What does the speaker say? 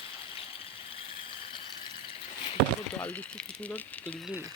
দেখো জল দিচ্ছি, কি সুন্দর ক্লিন।